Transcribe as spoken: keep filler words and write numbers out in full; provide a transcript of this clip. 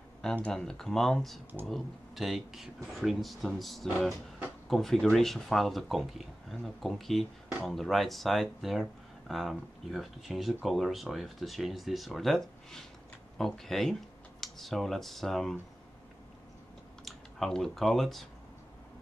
And then the command will take, for instance, the configuration file of the Conky. And the Conky on the right side there, um, you have to change the colors, or you have to change this or that. Okay, so let's, um, how we'll call it.